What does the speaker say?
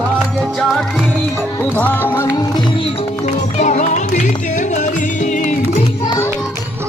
भाग्याच्या तीरी उभा मंदिरी तो पहा विटेवरी.